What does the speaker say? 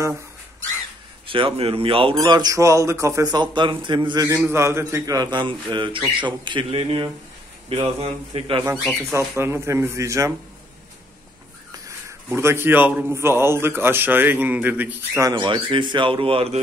Şey yapmıyorum. Yavrular çoğaldı. Kafes altlarını temizlediğimiz halde tekrardan çok çabuk kirleniyor. Birazdan tekrardan kafes altlarını temizleyeceğim. Buradaki yavrumuzu aldık. Aşağıya indirdik. İki tane white face yavru vardı.